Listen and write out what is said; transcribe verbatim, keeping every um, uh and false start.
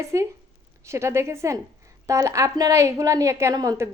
সেটা দেখেছেন? তাহলে আপনারা এগুলা নিয়ে কেন মন্তব্য?